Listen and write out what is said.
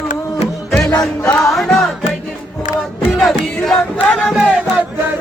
తెలంగాణ తెగింపు వచ్చిన వీరంగనమే గద్దరు.